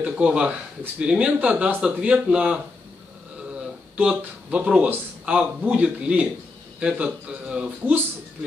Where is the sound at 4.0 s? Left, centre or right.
Centre.